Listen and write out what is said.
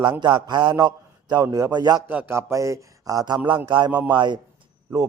หลังจากแพ้น็อกเจ้าเหนือพยัคฆ์ก็กลับไปทำร่างกายมาใหม่ รูป